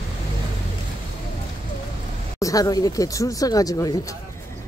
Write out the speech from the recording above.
사로 이렇게 줄 서가지고 이렇게.